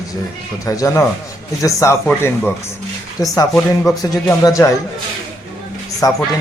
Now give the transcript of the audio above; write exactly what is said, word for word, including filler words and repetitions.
যে কোথায় জানো, এই যে সাপোর্ট ইনবক্স। তো সাপোর্ট ইনবক্সে যদি আমরা যাই, সাপোর্ট।